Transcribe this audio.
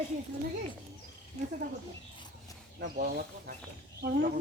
না, বড় মাছ থাকতো।